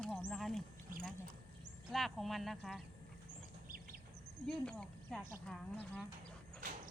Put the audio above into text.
หอมนะคะนี่เห็นไหมเนี่ย รากของมันนะคะ ยื่นออกจากกระถางนะคะ